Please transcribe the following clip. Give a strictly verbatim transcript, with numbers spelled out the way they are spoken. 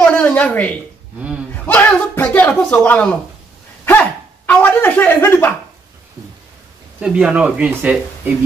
Ɔne no nya hwee. Maa nso pɛ gɛ na pɛ sɛ wale no. Hɛ, awade na hwɛ ɛhwɛ nipa. Sɛ bia na ɔdwen sɛ ebi.